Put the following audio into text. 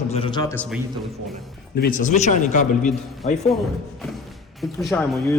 Щоб заряджати свої телефони. Дивіться, звичайний кабель від iPhone. Підключаємо.